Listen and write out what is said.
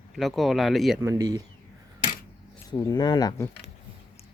แล้วก็รายละเอียดมันดี ศูนย์หน้าหลัง